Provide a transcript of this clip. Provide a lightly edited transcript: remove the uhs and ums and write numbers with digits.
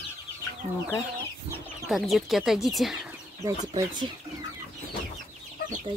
Ну-ка. Так, детки, отойдите. Дайте пройти.